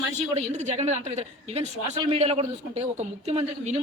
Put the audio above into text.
మనిషి కూడా ఎందుకు జగన్ మీద అంత వ్యతిరేకం? ఈవెన్ సోషల్ మీడియాలో కూడా చూసుకుంటే ఒక ముఖ్యమంత్రికి మినిమం.